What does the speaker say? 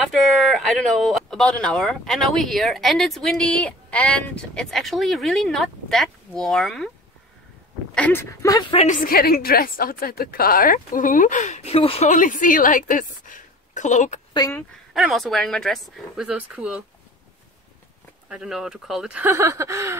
After, I don't know, about an hour, and now we're here, and it's windy, and it's actually really not that warm. And my friend is getting dressed outside the car. Ooh, you only see like this cloak thing. And I'm also wearing my dress with those cool, I don't know how to call it.